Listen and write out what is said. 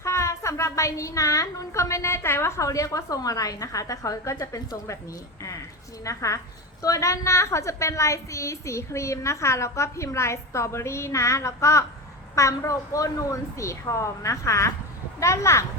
ค่ะสำหรับใบนี้นะ นุ่นก็ไม่แน่ใจว่าเขาเรียกว่าทรงอะไรนะคะ แต่เขาก็จะเป็นทรงแบบนี้ นี่นะคะ ตัวด้านหน้าเขาจะเป็นลายซีสีครีมนะคะ แล้วก็พิมพ์ลายสตรอเบอรี่นะ แล้วก็ปั๊มโลโก้นูนสีทองนะคะ ด้านหลัง